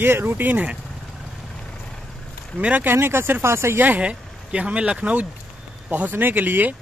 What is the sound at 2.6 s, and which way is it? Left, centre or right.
Speech, right.